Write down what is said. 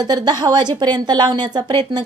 तर 10 वाजेपर्यंत लावण्याचा प्रयत्न.